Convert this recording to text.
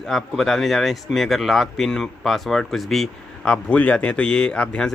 आपको बताने जा रहे हैं, इसमें अगर lock, pin, password कुछ भी आप भूल जाते हैं तो ये आप ध्यान से।